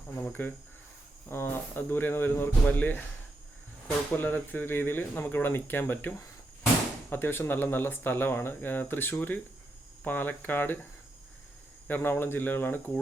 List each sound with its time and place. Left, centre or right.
0.2 s speech: left
11.9 s speech: left